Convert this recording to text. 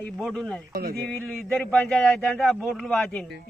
ఈ బోర్డు ఉన్నది. ఇది వీళ్ళు ఇద్దరి పంచాయతీ అయితే అంటే ఆ బోర్డులు వాతింది.